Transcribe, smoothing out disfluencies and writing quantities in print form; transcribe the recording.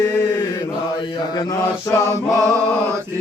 Як наша мати.